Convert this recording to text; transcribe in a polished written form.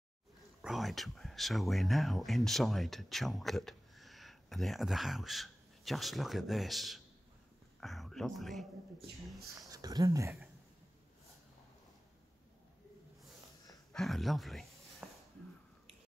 Right, so we're now inside Chalcot, the house. Just look at this. How lovely. It's good, isn't it? How lovely.